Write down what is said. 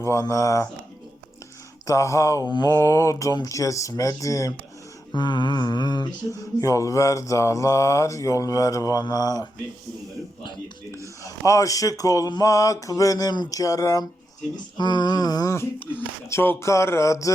Bana. Daha umudum kesmedim. Yol ver dağlar, yol ver bana. Aşık olmak benim kerem. Çok aradım.